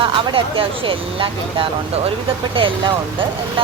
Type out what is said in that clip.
അവിടെ അത്യാവശ്യം എല്ലാം കിട്ടാറുണ്ട്, ഒരുവിധപ്പെട്ട എല്ലാം ഉണ്ട്. എല്ലാ.